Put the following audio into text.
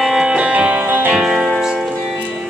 (no speech)